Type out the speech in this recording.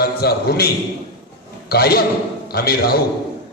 ऋणी कायम आम्ही राहू.